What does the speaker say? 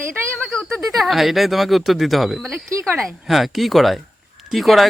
এটাই আমাকে উত্তর দিতে হবে। হ্যাঁ, এটাই তোমাকে উত্তর দিতে হবে। বলে কি করায়? হ্যাঁ, কি করায়, কি করায়?